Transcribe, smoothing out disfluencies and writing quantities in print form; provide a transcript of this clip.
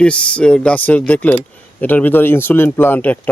গাছের দেখলেন, এটার ভিতরে ইনসুলিন প্লান্ট একটা।